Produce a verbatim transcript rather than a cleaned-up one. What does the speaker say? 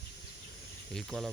এই কলা।